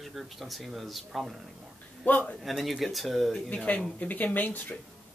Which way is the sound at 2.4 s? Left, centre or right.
Centre.